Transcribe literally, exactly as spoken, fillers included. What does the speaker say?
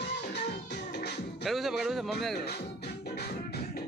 ఇక్కడ కూర్చో, ఇక్కడ కూర్చో మమ్మీ దగ్గర.